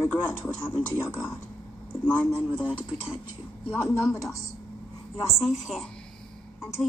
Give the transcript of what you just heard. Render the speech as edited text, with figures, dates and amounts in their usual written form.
Regret what happened to your guard, but my men were there to protect you. You outnumbered us. You are safe here. Until